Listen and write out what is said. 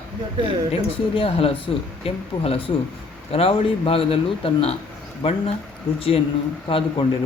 ಈ ಡೆಂಗ್ಸೂರ್ಯ ಹಲಸು, ಕೆಂಪು ಹಲಸು ಕರಾವಳಿ ಭಾಗದಲ್ಲೂ ತನ್ನ ಬಣ್ಣ ರುಚಿಯನ್ನು ಕಾದುಕೊಂಡಿರುವ.